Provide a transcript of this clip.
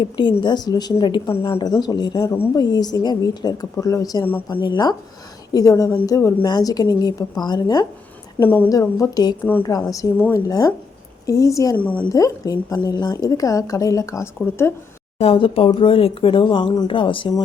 எப்படி இந்த solution ready பண்ணலான்றதும் சொல்லிடுறேன். ரொம்ப ஈஸிங்க. வீட்டில் இருக்க பொருளை வச்சு நம்ம பண்ணிடலாம். இதோட வந்து ஒரு மேஜிக்கை நீங்கள் இப்போ பாருங்கள். நம்ம வந்து ரொம்ப தேய்க்கணுன்ற அவசியமும் இல்லை. ஈஸியாக நம்ம வந்து க்ளீன் பண்ணிடலாம். இதுக்காக கடையில் காசு கொடுத்து ஏதாவது பவுட்ரோ லிக்விடோ வாங்கணுன்ற அவசியமும்.